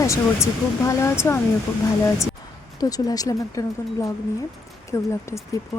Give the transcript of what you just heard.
আশা করছি খুব ভালো আছো, আমিও খুব ভালো আছি। তো চলে আসলাম একটা নতুন ব্লগ নিয়ে। কেউ ব্লগটা স্কিপ।